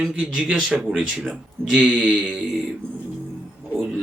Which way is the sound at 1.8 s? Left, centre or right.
Centre.